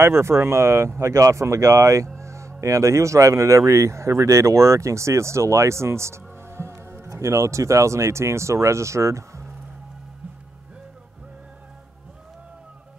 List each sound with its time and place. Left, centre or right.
0.0 s speech: right